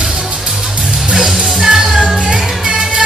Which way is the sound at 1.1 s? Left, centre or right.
Centre.